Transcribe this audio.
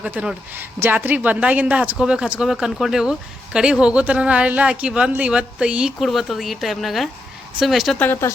ಆಗುತ್ತೆ ನೋಡ್ರಿ. ಜಾತ್ರೆಗೆ ಬಂದಾಗಿಂದ ಹಚ್ಕೋಬೇಕು ಹಚ್ಕೋಬೇಕು ಅನ್ಕೊಂಡೆವು, ಕಡೆಗೆ ಹೋಗೋತನ ಇಲ್ಲ. ಆಕಿ ಬಂದ್ಲು ಇವತ್ತು ಈಗ ಕುಡ್ಬತ್ತದ ಈ ಟೈಮ್ನಾಗ. ಸುಮ್ಮ ಎಷ್ಟೊತ್ತಾಗತ್ತೆ.